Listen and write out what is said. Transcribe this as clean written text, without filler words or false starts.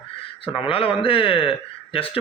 So நம்மளால் வந்து just.